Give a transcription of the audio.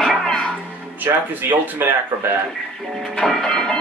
Jack is the ultimate acrobat.